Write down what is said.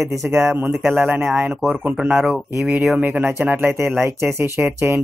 దిశగా ముందుకెళ్లాలని ఆయన కోరుకుంటున్నారు. ఈ వీడియో మీకు నచ్చినట్లయితే లైక్ చేసి షేర్ చేయండి.